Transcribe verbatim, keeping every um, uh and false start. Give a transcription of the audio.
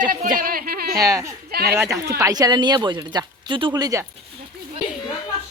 হ্যাঁ, মেলা যাচ্ছি, পয়সা নিয়ে বসে যা, জুতো খুলে যা।